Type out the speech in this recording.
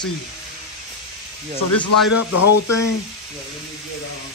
See. Yeah. So this light up the whole thing? Yeah, let me get.